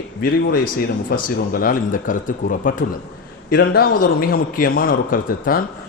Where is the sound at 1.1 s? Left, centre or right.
Left.